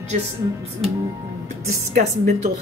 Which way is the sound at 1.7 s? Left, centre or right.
Right.